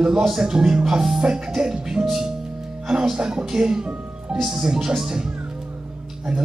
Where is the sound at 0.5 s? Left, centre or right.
Centre.